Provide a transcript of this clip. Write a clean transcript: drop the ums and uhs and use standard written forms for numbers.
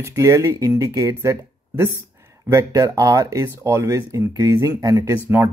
Which clearly indicates that this vector r is always increasing and it is not